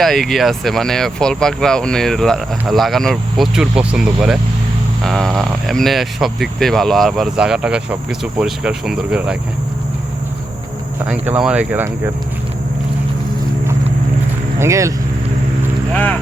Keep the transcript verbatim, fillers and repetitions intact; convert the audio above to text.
এগিয়ে আছে, মানে ফল পাকড়া উনি লা- লাগানোর প্রচুর পছন্দ করে। আহ, এমনি সব দিক থেকেই ভালো, আবার জায়গা টাগা সব কিছু পরিষ্কার সুন্দর করে রাখে। আঙ্কেল আমার একের আঙ্কেল, আঙ্কেল। হ্যাঁ।